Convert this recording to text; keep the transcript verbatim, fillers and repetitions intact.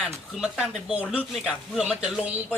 คือมันตั้งแต่โบลึกนี่กะเพื่อมันจะลงไป